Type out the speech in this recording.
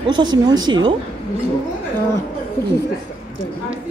お刺身美味しいよ。ああ、こっちですか。